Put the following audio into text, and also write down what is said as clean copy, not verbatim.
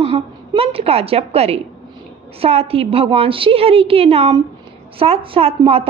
मंत्र का जप करें। साथ ही भगवान श्री हरि के नाम साथ साथ माता।